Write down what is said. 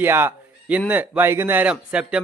ഇന്ന് വൈകുന്നേരം സെപ്റ്റംബർ.